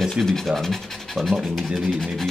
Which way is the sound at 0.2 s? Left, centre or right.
Centre.